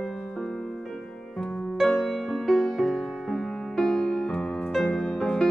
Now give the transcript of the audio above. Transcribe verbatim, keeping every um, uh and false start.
(no speech)